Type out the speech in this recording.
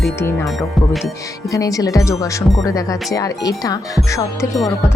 আবৃত্তি, নাটক প্রভৃতি। এখানে এই ছেলেটা যোগাসন করে দেখাচ্ছে। আর এটা সব থেকে বড় কথা।